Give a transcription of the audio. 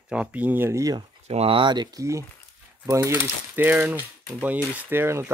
Tem uma pinha ali, ó. Tem uma área aqui. Banheiro externo. Um banheiro externo, tá?